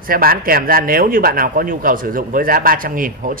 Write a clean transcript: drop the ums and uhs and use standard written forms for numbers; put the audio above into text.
Sẽ bán kèm ra nếu như bạn nào có nhu cầu sử dụng với giá 300.000, hỗ trợ.